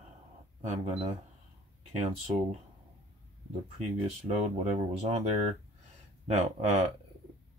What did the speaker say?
I'm gonna cancel the previous load, whatever was on there. Now,